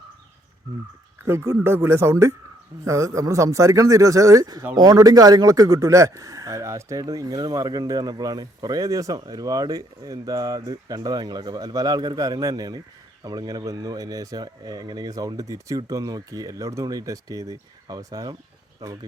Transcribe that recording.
കേൾക്കുണ്ടാക്കൂലേ sound? നമ്മൾ സംസാരിക്കണം തീരെ, പക്ഷേ ഓണോടും കാര്യങ്ങളൊക്കെ കിട്ടൂലേ? ലാസ്റ്റായിട്ട് ഇങ്ങനെ ഒരു മാർഗ്ഗം ഉണ്ട് പറഞ്ഞപ്പോഴാണ് കുറേ ദിവസം ഒരുപാട് എന്താ ഇത് കണ്ടതാണ് നിങ്ങളൊക്കെ. പല ആൾക്കാർക്കും അറിയുന്നത് തന്നെയാണ്. നമ്മളിങ്ങനെ വന്നു, അതിന് ശേഷം എങ്ങനെയെങ്കിലും സൗണ്ട് തിരിച്ച് കിട്ടുമെന്ന് നോക്കി എല്ലായിടത്തും കൊണ്ടുപോയി ടെസ്റ്റ് ചെയ്ത് അവസാനം നമുക്ക്.